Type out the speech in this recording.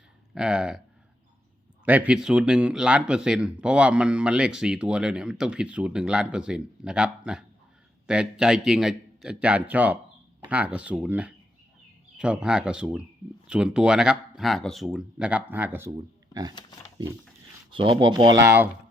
แต่ผิดสูตร1 ล้านเปอร์เซ็นต์เพราะว่ามันเลขสี่ตัวแล้วเนี่ยมันต้องผิดสูตร1 ล้านเปอร์เซ็นต์นะครับนะ แต่ใจจริงอาจารย์ชอบ5กับ0นะ ชอบ5กับ0ส่วนตัวนะครับ5กับ0นะครับ5กับ0อ่ะนี่สปปลาว